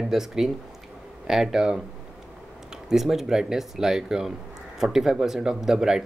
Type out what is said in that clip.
The screen at this much brightness, like 45% of the brightness.